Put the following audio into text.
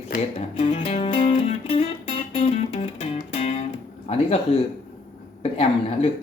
Test นะฮะ อันนี้ก็คือ เป็น amp นะฮะเลือก